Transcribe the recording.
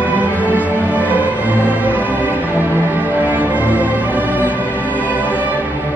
(no speech)